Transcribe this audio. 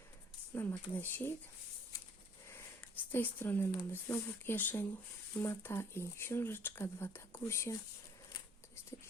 Na magnesik. Z tej strony mamy znowu kieszeń, mata i książeczka, dwa tagusie. To jest taki